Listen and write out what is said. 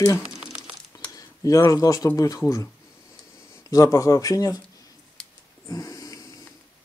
Я ожидал, что будет хуже. Запаха вообще нет.